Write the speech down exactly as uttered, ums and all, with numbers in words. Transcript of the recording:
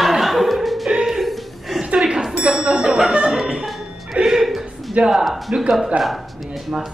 一人カスカスな人もいるし。じゃあルックアップからお願いします。